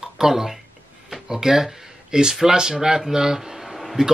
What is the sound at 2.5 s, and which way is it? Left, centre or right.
Speech, centre.